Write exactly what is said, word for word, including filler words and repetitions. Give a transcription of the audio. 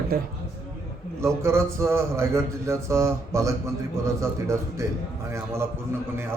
लवकरच रायगड जिल्ह्याचा पालकमंत्री पदाचा तिढा सुटेल आणि आम्हाला पूर्णपणे.